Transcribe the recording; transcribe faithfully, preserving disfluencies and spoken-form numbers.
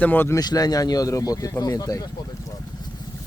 Jestem od myślenia, nie od roboty, pamiętaj.